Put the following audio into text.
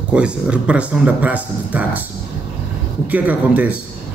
Coisa, reparação da praça de táxi. O que é que acontece?